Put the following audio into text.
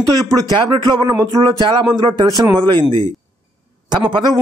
దీంతో ఇప్పుడు కేబినెట్లో ఉన్న మంత్రుల్లో చాలా మందిలో టెన్షన్ మొదలైంది. తమ పదవి